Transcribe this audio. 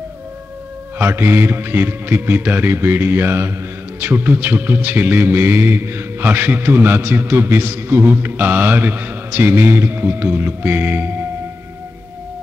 হাটের ফিরতি পিতারে বেড়িয়া ছোট ছোট ছেলে মেয়ে হাসিত নাচিত বিস্কুট আর চিনির পুতুল পেয়ে।